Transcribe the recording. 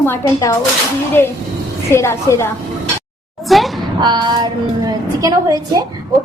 মাটনটা ও রে সেরা সেরা হচ্ছে। আর চিকেনও হয়েছে।